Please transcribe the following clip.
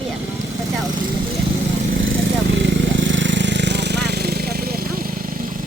ลี้ยงเนาะ เขาเจ้าถึงจะเลี้ยง เขาเจ้าบ่เลี้ยง ออกมาเขาเจ้าบ่เลี้ยง เอ้า